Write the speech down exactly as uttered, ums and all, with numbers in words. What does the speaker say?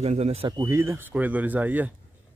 Organizando essa corrida, os corredores aí, ó.